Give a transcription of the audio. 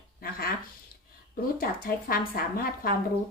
นะคะ รู้จักใช้ความสามารถความรู้